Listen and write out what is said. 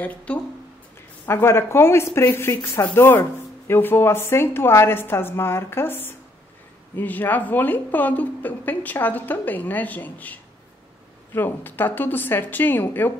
Certo? Agora, com o spray fixador, eu vou acentuar estas marcas e já vou limpando o penteado também, né, gente? Pronto, tá tudo certinho? Eu